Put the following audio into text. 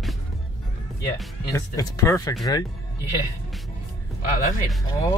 Yeah, instant. It's perfect, right? Yeah. Wow, that made all